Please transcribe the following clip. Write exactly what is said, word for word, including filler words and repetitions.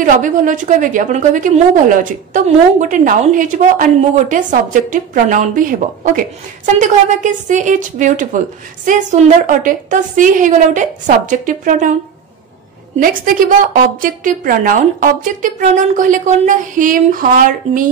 ରବି ଭଲ ଅଛି କହିବେ କି? ଆପଣ କହିବେ କି ମୁଁ ଭଲ ଅଛି। ତ ମୁଁ ଗୋଟେ ନାଉନ୍ ହେଇଯିବ ଆଣ୍ଡ ମୁଁ ଗୋଟେ ସବଜେକ୍ଟିଭ ପ୍ରନାଉନ୍ ବି ହେବ। ଓକେ, ସେମିତି କହିବା କି she is beautiful, ସେ ସୁନ୍ଦର ଅଟେ, ତ ସି ହେଇଗଲା ଗୋଟେ ସବଜେକ୍ଟିଭ ପ୍ରନାଉନ୍। ନେକ୍ସଟ ଦେଖିବା ଅବଜେକ୍ଟିଭ ପ୍ରନାଉନ୍। ଅବଜେକ୍ଟିଭ ପ୍ରନାଉନ୍ କହିଲେ କଣ ନା ହିମ୍, ହର, ମି।